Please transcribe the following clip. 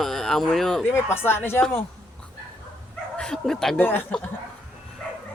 Amo nyo. Di may pasa na siya mo. Gatago.